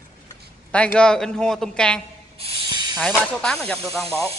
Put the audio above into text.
Tiger, In Hua, Tum Cang. Hệ 3 số 8 là dập được toàn bộ.